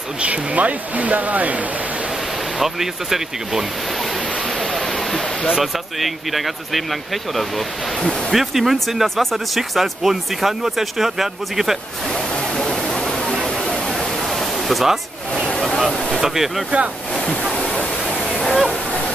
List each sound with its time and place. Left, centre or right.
0.2 s speech: right
2.6 s speech: centre
4.5 s a sound: centre
5.6 s speech: centre
9.6 s speech: centre
12.1 s waterfall: centre
14.2 s pink noise: centre
16.1 s speech: centre
17.1 s ocean: left
18.0 s waterfall: centre